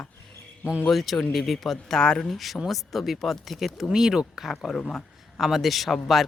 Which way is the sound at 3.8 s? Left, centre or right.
Centre.